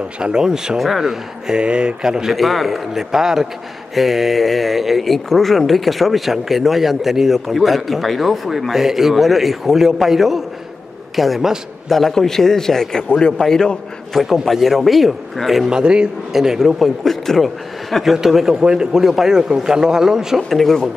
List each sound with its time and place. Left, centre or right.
0.2 s a man's voice: centre
1.6 s speech: centre
2.3 s a man's voice: centre
14.4 s speech: centre
15.7 s a man's voice: centre
17.0 s speech: centre
18.0 s a man's voice: centre
20.4 s speech: centre